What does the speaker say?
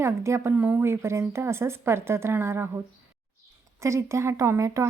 अगदी आपण मऊ होईपर्यंत असंच परतत राहणार आहोत. तर इथे हा टोमॅटो.